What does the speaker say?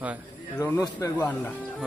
হয়। Ranoj Pegu under.